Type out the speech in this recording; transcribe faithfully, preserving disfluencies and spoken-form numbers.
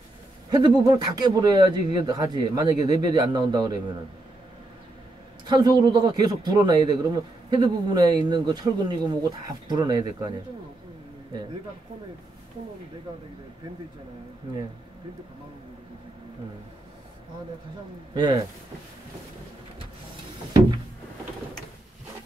헤드 부분을 다 깨버려야지 그게 가지. 만약에 레벨이 안 나온다 그러면은 산속으로다가 계속 불어놔야 돼. 그러면 헤드 부분에 있는 그 철근이고 뭐고 다 불어놔야 될 거 아니에요. 예. 내가 코너에 코너는 내가 되게 밴드 있잖아요. 예. 밴드 감아놓은 거죠 지금. 음. 아, 내가 다시 한번. 예.